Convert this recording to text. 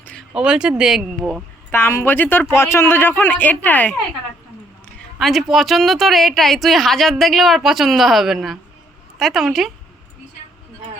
ও বলছে দেখবো। তা আমি বলছি তোর পছন্দ যখন এটাই, আমি বলছি পছন্দ তোর এটাই, তুই হাজার দেখলেও আর পছন্দ হবে না, তাই তো মুঠি?